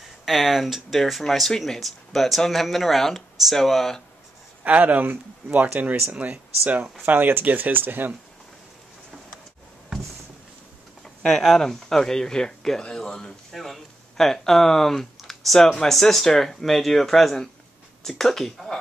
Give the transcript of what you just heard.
And they're for my suitemates, but some of them haven't been around, so Adam walked in recently, so finally got to give his to him. Hey, Adam. Okay, you're here. Good. Oh, hey, London. Hey, London. Hey, so my sister made you a present. It's a cookie. Oh.